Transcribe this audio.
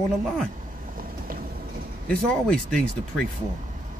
On the line. There's always things to pray for.